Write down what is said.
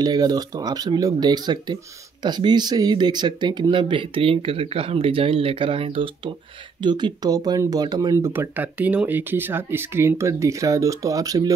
मिलेगा दोस्तों। आप सभी लोग देख सकते हैं, तस्वीर से ही देख सकते हैं कितना बेहतरीन कलर का हम डिज़ाइन लेकर आए हैं दोस्तों, जो कि top and bottom and dupatta तीनों एक ही साथ स्क्रीन पर दिख रहा है दोस्तों। आप सभी लोग।